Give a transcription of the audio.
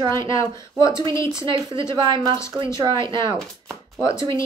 Right now? What do we need to know for the Divine Masculines right now? What do we need?